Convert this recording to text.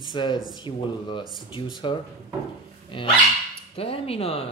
Says he will seduce her. And Termină!